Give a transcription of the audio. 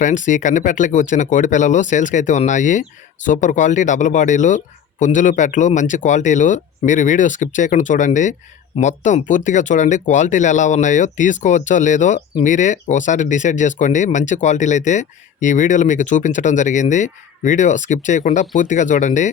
Friends, ఈ కన్నెపెట్టలకి వచ్చిన కోడి పిల్లలు సేల్స్కి అయితే ఉన్నాయి. Super quality double బాడీలు, పుంజులు, పెట్టలు, మంచి క్వాలిటీలు. మీరు వీడియో స్కిప్ చేయకుండా చూడండి, మొత్తం పూర్తిగా చూడండి. క్వాలిటీలు ఎలా ఉన్నాయో, తీసుకోవచ్చో లేదో మీరే ఒకసారి డిసైడ్ చేసుకోండి. మంచి క్వాలిటీలు అయితే ఈ వీడియోలో మీకు చూపించడం జరిగింది. వీడియో స్కిప్ చేయకుండా పూర్తిగా చూడండి.